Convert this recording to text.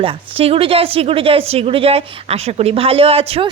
শ্রীগুরু জয়, শ্রীগুরু জয়, শ্রীগুরু জয়। আশা করি ভালো আছো।